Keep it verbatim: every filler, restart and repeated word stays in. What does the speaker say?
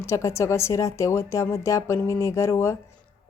चकाचक असे राहते व त्यामध्ये आपण विनेगर व.